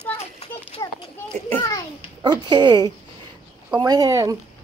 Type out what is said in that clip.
Okay. Hold my hand.